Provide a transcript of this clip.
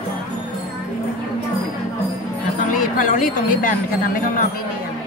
ต้องรีดพอเรารีดตรงนี้แบนมันจะทำให้ข้างนอกนี่เนียน